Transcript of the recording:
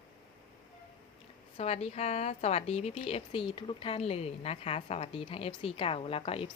สวัสดีค่ะ สวัสดีพี่พี่ FC ทุกๆท่านเลยนะคะ สวัสดีทั้ง FC เก่าแล้วก็ FC